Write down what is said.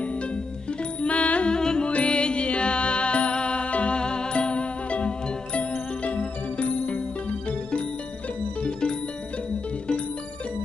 မမွေကြ။